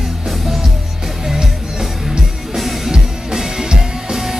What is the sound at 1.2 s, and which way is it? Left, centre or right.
Music, centre.